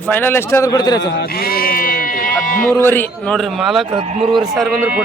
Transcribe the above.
Final ಎಷ್ಟಾದ್ರೂ ಕೊಡ್ತೀರಾ sir? 13.5. ನೋಡ್ರಿ, ಮಾಲಕ್ರು 13,500 ಬಂದ್ರೆ.